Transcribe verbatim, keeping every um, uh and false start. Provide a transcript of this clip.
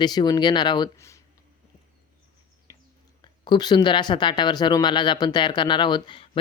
शिवून घेणार आहोत. खूप सुंदर असा ताटावरचा रुमाल आज आपण तयार करणार आहोत.